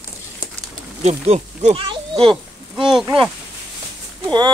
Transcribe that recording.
Jom, go, go, go, go, keluar. Keluar.